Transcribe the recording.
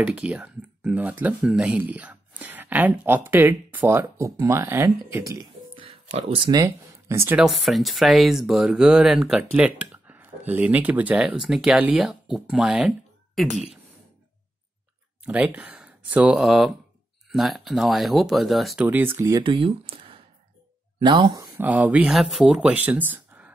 किया, मतलब नहीं लिया। And opted for upma and idli. और उसने instead of French fries, burger and cutlet लेने के बजाय उसने क्या लिया? Upma and idli. Right. So now I hope the story is clear to you. Now we have four questions.